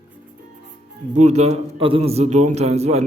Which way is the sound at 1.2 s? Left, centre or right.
Right.